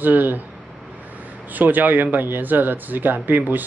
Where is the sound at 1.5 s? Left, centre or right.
Right.